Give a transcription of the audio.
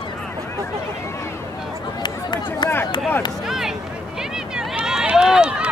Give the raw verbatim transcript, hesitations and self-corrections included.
Switch it back, come on. Go!